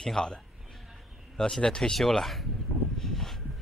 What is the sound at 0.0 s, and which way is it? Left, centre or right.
Speech, centre.